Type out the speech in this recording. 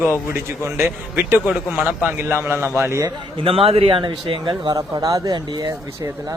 பிடிச்சு கொண்டு விட்டு கொடுக்கும் மனப்பாங்கு இல்லாமலாம் வாலிய இந்த மாதிரியான விஷயங்கள் வரப்படாது அண்டிய விஷயத்துல.